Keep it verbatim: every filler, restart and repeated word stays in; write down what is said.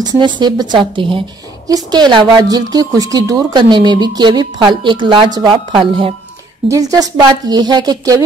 झुलसने से बचाते हैं। इसके अलावा जिल्द की खुश्की दूर करने में भी कीवी फल एक लाजवाब फल है। दिलचस्प बात यह है कि कीवी।